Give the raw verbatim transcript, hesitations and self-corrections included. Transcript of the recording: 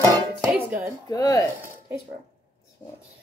It tastes good. Good. Tastes real.